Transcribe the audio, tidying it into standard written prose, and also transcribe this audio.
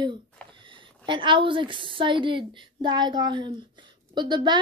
And I was excited that I got him. But the bad